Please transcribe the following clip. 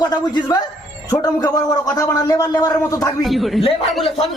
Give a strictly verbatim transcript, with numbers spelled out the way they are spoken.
কথা বলছিস বে? ছোট মুখে বড় বড় কথা বানা, লেবার লেবারের মতো থাকবি। লেবার বলে সব।